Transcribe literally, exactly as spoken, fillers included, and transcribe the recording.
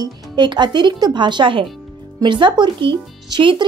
एक अतिरिक्त भाषा है। मिर्ज़ापुर की क्षेत्रीय।